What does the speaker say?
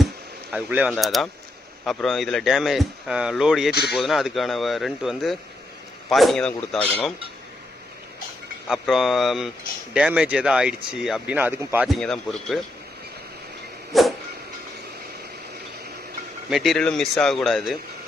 அதுக்குள்ளே வந்தால் தான். அப்புறம் இதில் டேமேஜ் லோடு ஏற்றிட்டு போகுதுன்னா அதுக்கான ரெண்ட் வந்து பார்ட்டிங்க தான் கொடுத்தாகணும். அப்புறம் டேமேஜ் எதாவது ஆயிடுச்சு அப்படின்னா அதுக்கும் பார்ட்டிங்க தான் பொறுப்பு. மெட்டீரியலும் மிஸ் ஆகக்கூடாது.